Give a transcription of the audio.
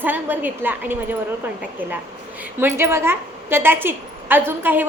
Number घेतला आणि माझ्याबरोबर कॉन्टॅक्ट केला. म्हणजे बघा, कदाचित अजून काही.